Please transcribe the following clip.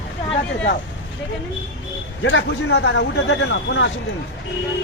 ঠিক আছে, যাও, যেটা খুশি না দাদা, উঠে দেখে না, কোনো অসুবিধা নেই।